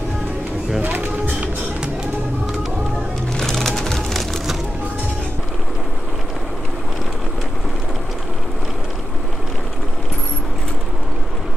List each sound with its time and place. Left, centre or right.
0.8 s music: right
3.3 s music: centre